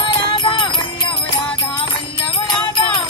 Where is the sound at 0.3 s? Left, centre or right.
Centre.